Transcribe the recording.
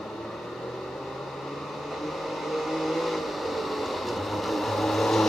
(no speech)